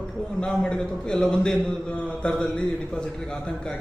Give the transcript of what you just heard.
ತಪ್ಪು, ನಾವು ಮಾಡಿರೋ ತಪ್ಪು ಎಲ್ಲ ಒಂದೇ ಅನ್ನೋ ಥರದಲ್ಲಿ ಡಿಪಾಸಿಟರಿಗೆ ಆತಂಕ.